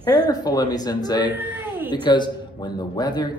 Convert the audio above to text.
Careful, Emi Sensei. Right. Because when the weather